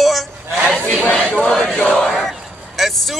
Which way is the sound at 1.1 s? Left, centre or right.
Centre.